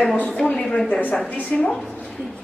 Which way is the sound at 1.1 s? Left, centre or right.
Centre.